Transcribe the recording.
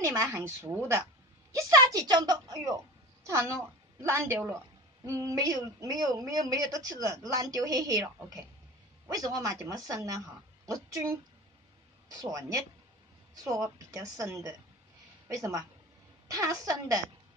你買很熟的，一下子撞到，哎呦，慘咯，爛掉了，沒有得吃了，爛掉黑黑了。OK，為什麼買這麼生呢？哈，我專選一說比較生的，為什麼？它生的。